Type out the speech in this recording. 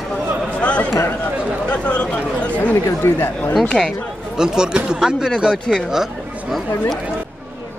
Okay. I'm going to go do that one. Okay. Don't forget to pay. I'm going to go too. Huh? Pardon me?